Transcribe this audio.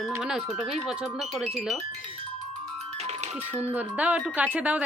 মানে ছোটো মেয়েই পছন্দ করেছিল। কি সুন্দর, দাও একটু কাছে দাও।